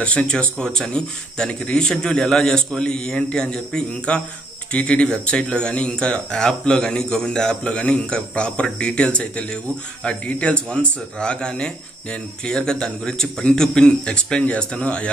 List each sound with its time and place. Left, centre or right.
0.0 s speech: centre